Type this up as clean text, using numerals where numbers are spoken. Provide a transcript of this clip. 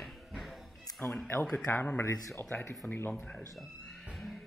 Oh, in elke kamer, maar dit is altijd die van die landhuizen.